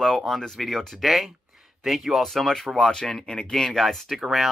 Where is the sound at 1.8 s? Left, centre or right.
Centre.